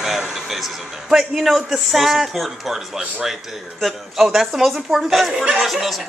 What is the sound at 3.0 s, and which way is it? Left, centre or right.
Speech, centre.